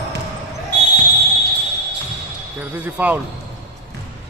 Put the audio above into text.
Κερδίζει φάουλ.